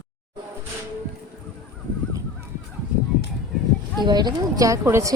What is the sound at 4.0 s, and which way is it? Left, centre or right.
Speech, right.